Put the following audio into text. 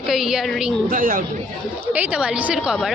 Earring, এই তো বালিশের কভার।